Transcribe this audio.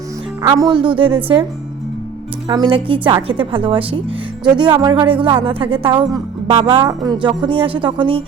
আমুল দুধ এনেছে। আমি নাকি চা খেতে ভালোবাসি, যদিও আমার ঘরে এগুলো আনা থাকে, তাও বাবা যখনই আসে তখনই।